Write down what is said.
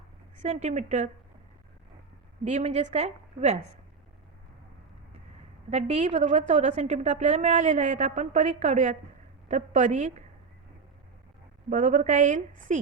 Centimetre. D म्हणजेच काय? व्यास. आता डी बरोबर 14 सेंटीमीटर आपल्याला मिळालेलं आहे. आता आपण परिघ काढूयात. तर परिघ बरोबर काय येईल? सी.